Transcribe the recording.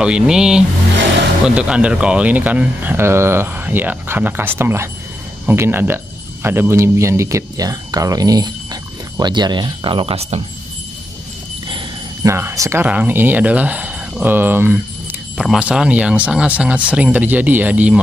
Ini untuk undercowl ini kan ya karena custom lah, mungkin ada bunyi-bunyian dikit ya. Kalau ini wajar ya kalau custom. Nah, sekarang ini adalah permasalahan yang sangat-sangat sering terjadi ya di